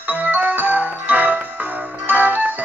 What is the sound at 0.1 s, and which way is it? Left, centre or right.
Music, right.